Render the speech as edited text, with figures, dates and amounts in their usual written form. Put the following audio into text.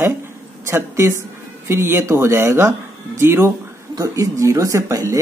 है 36, फिर ये तो हो जाएगा 0। तो इस 0 से पहले।